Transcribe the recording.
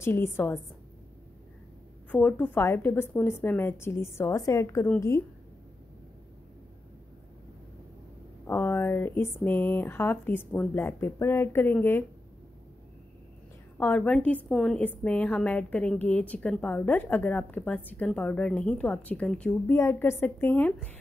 Chilli sauce 4 to 5 tablespoon इसमें मैं chilli sauce add करूँगी और इसमें half teaspoon black pepper add करेंगे और 1 टीस्पून इसमें हम ऐड करेंगे चिकन पाउडर। अगर आपके पास चिकन पाउडर नहीं तो आप चिकन क्यूब भी ऐड कर सकते हैं।